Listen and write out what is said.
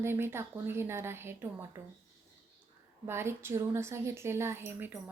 मी टाकून घेणार आहे टोमॅटो, बारीक चिरून असा घेतलेला आहे मी टोमॅटो.